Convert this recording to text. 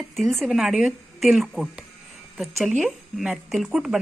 तिल से बना रही हूँ तिलकुट। तो चलिए मैं तिलकुट।